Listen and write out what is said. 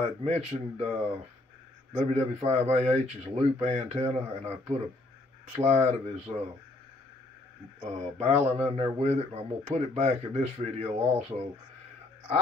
I had mentioned WW5AH's loop antenna, and I put a slide of his Balun in there with it. I'm going to put it back in this video also.